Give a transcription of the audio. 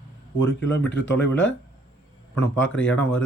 1 kilometre தொலைவில் இப்போ நம்ம பார்க்குற இடம் வருது.